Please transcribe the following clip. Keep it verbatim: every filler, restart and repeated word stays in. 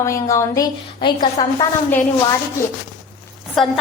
సమయంగా ఉంది. ఇక సంతానం లేని వారికి సంతానం.